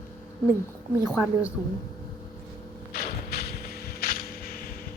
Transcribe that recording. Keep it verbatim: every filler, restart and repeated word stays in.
หนึ่งมีความเร็วสูง